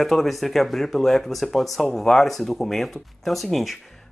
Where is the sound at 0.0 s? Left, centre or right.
Centre.